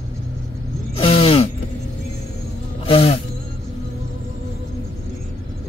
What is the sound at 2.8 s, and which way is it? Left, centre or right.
Insect, left.